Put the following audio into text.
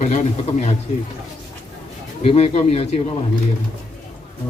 ไปแล้วเนี่ยก็ต้องมีอาชีพ หรือไม่ก็มีอาชีพระหว่างเรียน